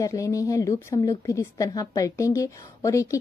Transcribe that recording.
कर लेने हैं। लूप्स हम लोग फिर इस तरह पलटेंगे और एक एक।